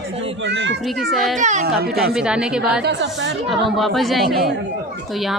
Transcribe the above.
कुफरी की सैर काफ़ी टाइम बिताने के बाद अब हम वापस जाएंगे। तो यहाँ।